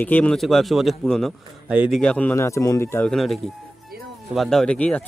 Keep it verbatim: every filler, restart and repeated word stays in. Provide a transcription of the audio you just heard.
দেখেই মনে হচ্ছে কয়েকশো বছর পুরনো। আর এইদিকে এখন মানে আছে মন্দিরটা, আর ওইখানে ওটা কি, তো বাদ দাও, এটা কি।